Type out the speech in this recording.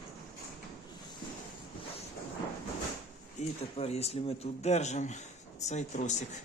І тепер, якщо ми тут держимо цей тросик.